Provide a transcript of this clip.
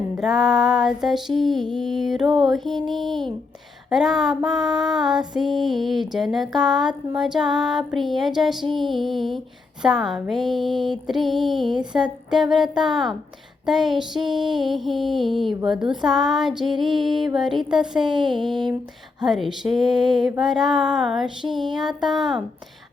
चंद्रा जशी रोहिणी रामासी जनकात्मजा प्रिय जशी सावित्री सत्यव्रता तैशी ही वधू साजिरी वरितसे. हर्षे वराशी आता.